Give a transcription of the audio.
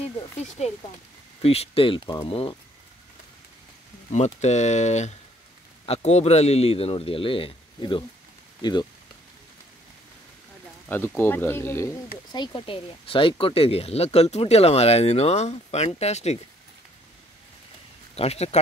ಇದು fish tail palm. Fish tail palm. ಮತ್ತು ಆ ಕೋಬ್ರಾ ಲಿಲ್ಲಿ ಇದೆ ನೋಡಿದಿ ಅಲ್ಲಿ, ಇದು ಇದು ಅದು ಕೋಬ್ರಾ ಲಿಲ್ಲಿ. ಸೈಕೋಟೇರಿಯಾ. ಸೈಕೋಟೇರಿಯಾ ಎಲ್ಲ ಕಲ್ತ್ಬಿಟ್ಟಿಯಲ್ಲ ಮಾರಾಯ ನೀನು, ಫ್ಯಾಂಟಾಸ್ಟಿಕ್. ಕಷ್ಟ.